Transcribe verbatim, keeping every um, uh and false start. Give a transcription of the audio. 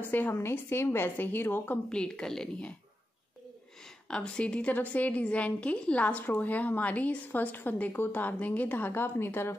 से हमने सेम वैसे ही रो कंप्लीट कर लेनी है। अब सीधी तरफ से डिज़ाइन की लास्ट रो है हमारी। इस फर्स्ट फंदे को उतार देंगे, धागा अपनी तरफ।